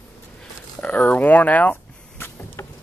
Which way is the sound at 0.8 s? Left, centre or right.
Left.